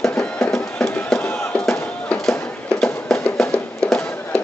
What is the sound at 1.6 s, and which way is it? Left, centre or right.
Music, centre.